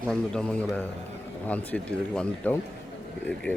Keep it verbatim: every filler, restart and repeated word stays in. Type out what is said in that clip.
வந்துட்டோம், எங்களோட டிரான்சிட் இதுக்கு வந்துட்டோம். இதுக்கு.